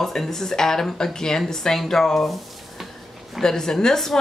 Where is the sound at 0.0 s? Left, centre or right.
Centre.